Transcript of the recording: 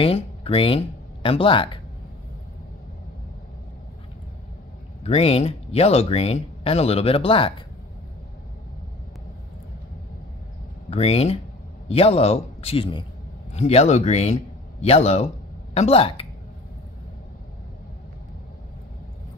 Green, green, and black. Green, yellow, green, and a little bit of black. Green, yellow, excuse me, yellow, green, yellow, and black.